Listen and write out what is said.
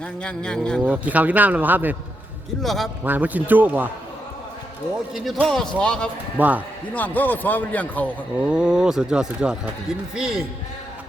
ยังยังยังยัง โอ้กินข้าวกินน้ำแล้วบ่ครับเนี่ย กินแล้วครับ มาบ่กินจุบ่ โอ้กินอยู่ท่อสอครับ บ่ พี่น้องท่อสอเป็นเลี้ยงเขาครับ โอ้สุดยอดสุดยอดครับ กินฟรี